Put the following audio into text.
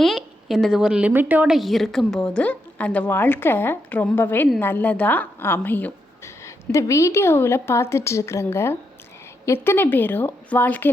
எனது ஒரு லிமிட்டோடு இருக்கும்போது அந்த வாழ்க்கை ரொம்பவே நல்லதாக அமையும். இந்த வீடியோவில் பார்த்துட்டு இருக்கிறவங்க எத்தனை பேரோ வாழ்க்கையில்.